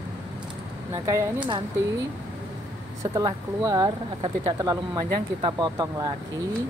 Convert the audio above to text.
Nah, kayak ini nanti setelah keluar, agar tidak terlalu memanjang, kita potong lagi.